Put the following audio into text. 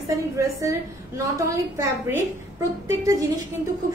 পাকিস্তানি ড্রেসের not only fabric, প্রত্যেকটা জিনিস কিন্তু খুব।